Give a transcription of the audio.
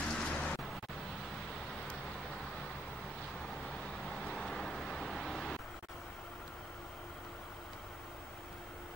(no speech)